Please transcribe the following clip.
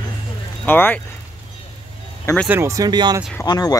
All right. Emersyn will soon be on her way.